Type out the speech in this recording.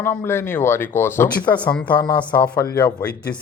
లేని వారి కోసం ఉచిత సంతాన సాఫల్య వైద్య.